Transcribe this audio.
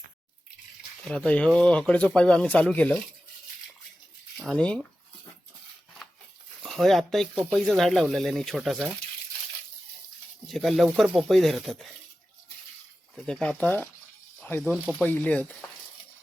तर आता ह्यो हकडीचो पाईप आम्ही चालू केलं आणि हय आत्ता एक पपईचं झाड लावलेलं आहे छोटासा, जे का लवकर पपई धरतात. तर त्याका आता हय दोन पपई इले आहेत.